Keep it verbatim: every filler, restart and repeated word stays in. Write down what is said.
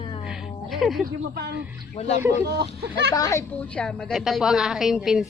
Video mo pa ang Wala po. May bahay po siya. Maganda Ito po ang aking pinsan.